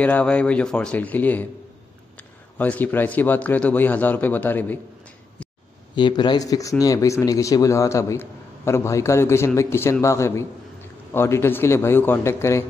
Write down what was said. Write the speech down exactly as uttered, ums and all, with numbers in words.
रहा है भाई जो फॉर सेल के लिए है। और इसकी प्राइस की बात करें तो भाई हज़ार रुपये बता रहे भाई। ये प्राइस फिक्स नहीं है भाई, इसमें निगोशिएबल हुआ था भाई। और भाई का लोकेशन भाई किशन बाग है भाई। और डिटेल्स के लिए भाई को कांटेक्ट करें।